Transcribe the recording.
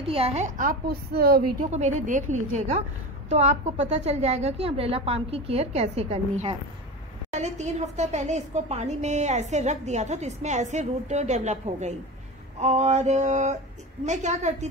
दिया है, आप उस वीडियो को मेरे देख लीजिएगा तो आपको पता चल जाएगा कि अम्ब्रेला पाम की केयर कैसे करनी है। पहले 3 हफ्ता पहले इसको पानी में ऐसे रख दिया था तो इसमें ऐसे रूट डेवलप हो गई। और मैं क्या करती